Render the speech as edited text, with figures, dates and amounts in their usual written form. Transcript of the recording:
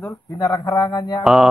Idol. Hinarang-harangan niya.